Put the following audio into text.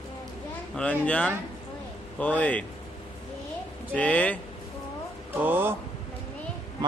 Ranjan होए। J J K.